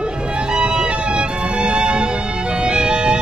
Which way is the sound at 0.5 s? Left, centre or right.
Right.